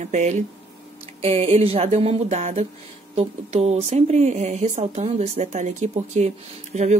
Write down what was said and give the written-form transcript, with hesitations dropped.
Pele. Ele já deu uma mudada. Tô sempre ressaltando esse detalhe aqui, porque eu já vi.